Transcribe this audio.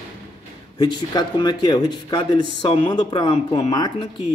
O retificado como é que é? O retificado ele só manda para uma máquina que